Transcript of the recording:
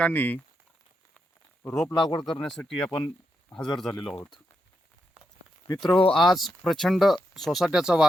ठिकाणी रोप लागवड करण्यासाठी आपण हजर झालेलो आहोत. मित्र, आज प्रचंड सोसाट्याचा.